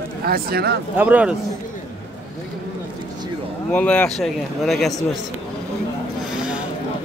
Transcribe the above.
Askana. Abror. Mollar yaxshi ekan, barakasini bersin.